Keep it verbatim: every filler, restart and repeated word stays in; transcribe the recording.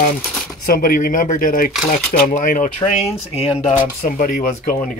Um, somebody remembered that I collect um, Lionel trains, and um, somebody was going to